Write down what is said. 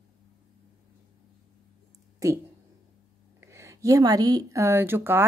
3। ये हमारी जो कार।